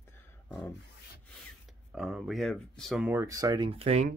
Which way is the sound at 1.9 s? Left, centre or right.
Centre.